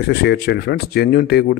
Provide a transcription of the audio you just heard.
Share చేయండి friends. Genuine teakwood.